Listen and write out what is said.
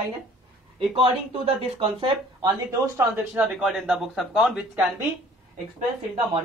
Line है। According to this concept, only those transactions are recorded in the books of account which can be expressed in the monetary.